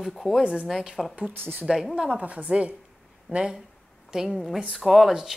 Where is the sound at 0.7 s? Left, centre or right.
Centre.